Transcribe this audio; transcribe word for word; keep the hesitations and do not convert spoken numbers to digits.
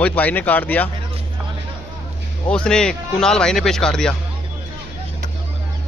मोहित भाई ने काट दिया और उसने कुणाल भाई ने पेच काट दिया।